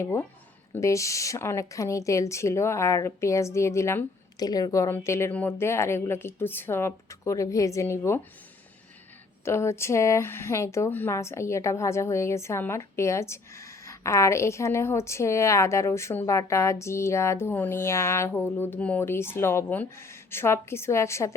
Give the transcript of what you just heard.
নেব। বেশ অনেকখানি তেল ছিল। আর পেঁয়াজ দিয়ে দিলাম গরম তেলের মধ্যে, আর এগুলোকে একটু সফট করে ভেজে নিব। তো হচ্ছে এই তো মাছ ইয়েটা ভাজা হয়ে গেছে আমার পেঁয়াজ। আর এখানে হচ্ছে আদা রসুন বাটা, জিরা, ধনিয়া, হলুদ, মরিচ, লবণ সব কিছু একসাথে।